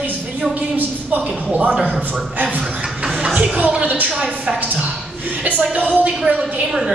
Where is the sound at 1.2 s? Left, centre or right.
Right.